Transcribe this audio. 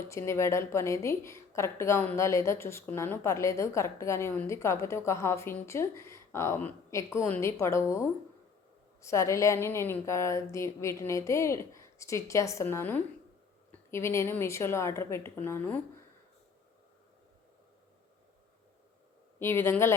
వచ్చింది, వెడల్పు అనేది కరెక్ట్గా ఉందా లేదా చూసుకున్నాను. పర్లేదు, కరెక్ట్గానే ఉంది. కాకపోతే ఒక హాఫ్ ఇంచ్ ఎక్కువ ఉంది పొడవు. సరేలే అని నేను ఇంకా వీటిని అయితే స్టిచ్ చేస్తున్నాను. ఇవి నేను మీషోలో ఆర్డర్ పెట్టుకున్నాను. ఈ విధంగా.